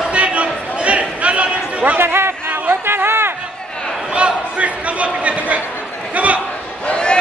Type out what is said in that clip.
Stand up. Hit it. No, no, no. Work that half now. Work that half. Up, Chris, come up and get the ref. Come up.